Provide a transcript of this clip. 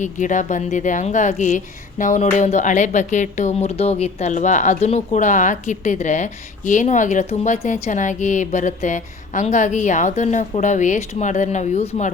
ಗಿಡ ಬಂದಿದೆ. ಹಂಗಾಗಿ ನಾವು ನೋಡಿ ಒಂದು ಹಳೆ ಬಕೆಟು ಮುರಿದೋಗಿತ್ತಲ್ವ, ಅದನ್ನು ಕೂಡ ಹಾಕಿಟ್ಟಿದ್ರೆ ಏನೂ ಆಗಿಲ್ಲ, ತುಂಬ ಚೆನ್ನಾಗಿ ಬರುತ್ತೆ. ಹಂಗಾಗಿ ಯಾವುದನ್ನು ಕೂಡ ವೇಸ್ಟ್ ಮಾಡಿದ್ರೆ ನಾವು ಯೂಸ್.